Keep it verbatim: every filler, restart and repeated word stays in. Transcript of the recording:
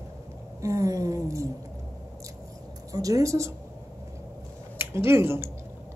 Mmm. Jesus. Jesus.